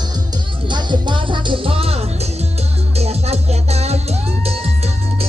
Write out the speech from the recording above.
ทางคุณหมอทางคุณหมอ เกียร์ตามเกียร์ตาม